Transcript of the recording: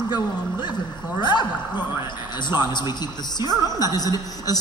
Go on living forever. Well, as long as we keep the serum, that is,